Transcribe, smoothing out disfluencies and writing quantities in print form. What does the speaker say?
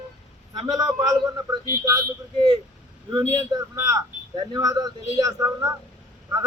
సమ్మెలో పాల్గొన్న ప్రతి కార్మికుడికి యూనియన్ తరఫున ధన్యవాదాలు తెలియజేస్తా ఉన్నా.